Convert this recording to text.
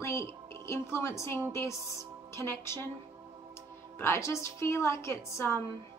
Influencing this connection, but I just feel like it's